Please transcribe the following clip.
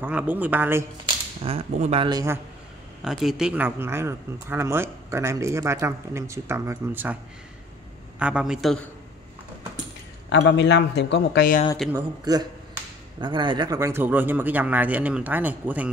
Khoảng là 43 ly. Đó, 43 ly ha. Đó, chi tiết nào cũng nãy là khá là mới. Cây này em để giá 300 anh em sưu tầm và mình xài. A34. A35 thì có một cây chỉnh mở hút cưa. Đó, cái này rất là quen thuộc rồi, nhưng mà cái dòng này thì anh em mình thấy này của thằng.